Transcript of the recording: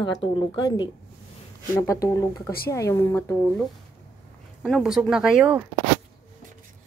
Nakatulog ka, hindi. Pinapatulog ka kasi ayaw mong matulog. Ano, busog na kayo?